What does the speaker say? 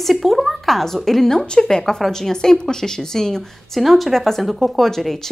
Se por um acaso ele não tiver com a fraldinha sempre com xixizinho, se não tiver fazendo cocô direitinho,